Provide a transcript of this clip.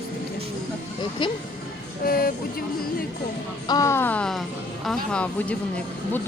Ким? Будівником. А, ага, будівник.